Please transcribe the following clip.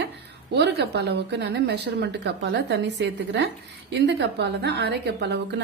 ஒரு கப் அளவுக்கு நான் மெஷர்மெண்ட் கப்பால தண்ணி சேர்த்துக்கிறேன். இந்த கப்பால தான் அரை கப் அளவுக்கு.